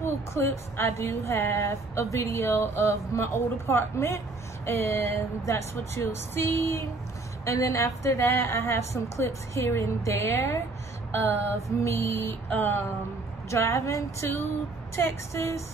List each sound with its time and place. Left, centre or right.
0.0 s speech: left
6.3 s a woman's voice: left
11.1 s a sound: left
11.8 s speech: left
12.4 s a sound: left
13.5 s a woman's voice: left